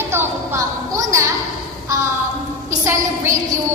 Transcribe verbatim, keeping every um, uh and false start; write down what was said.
Ito upang una, um, i-celebrate yung